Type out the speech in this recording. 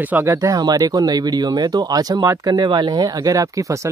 स्वागत है हमारे को नई वीडियो में। तो आज हम बात करने वाले हैं, अगर आपकी फसल